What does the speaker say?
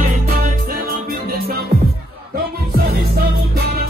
C'est l'empire des temps. Quand vous savez, ça vous.